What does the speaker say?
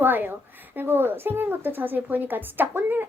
좋아요. 그리고 생긴 것도 자세히 보니까 진짜 꽃님.